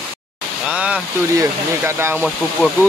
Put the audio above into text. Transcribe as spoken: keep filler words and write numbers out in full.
Ah, tu dia. Ni keadaan rumah sepupu aku.